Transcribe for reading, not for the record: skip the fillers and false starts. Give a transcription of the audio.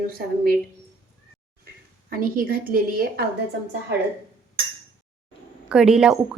नुसार मीठ आणि ही घातलेली आहे अर्धा चमचा हळद. कढीला.